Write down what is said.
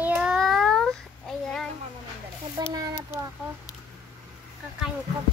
Ayan. May banana po ako. Kakain ko.